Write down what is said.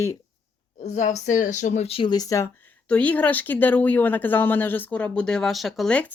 За все, що ми вчилися, то іграшки дарую. Вона казала, у мене вже скоро буде ваша колекція.